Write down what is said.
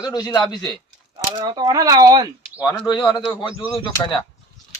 તો ડોશી લાવી છે. તારે તો ઓને લાવો ને. ઓને ડોશી, ઓને તો હોજ જોજો છો કન્યા.